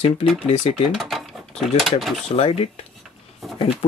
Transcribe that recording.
Simply place it in. So you just have to slide it and